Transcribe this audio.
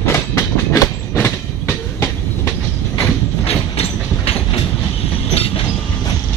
(no speech)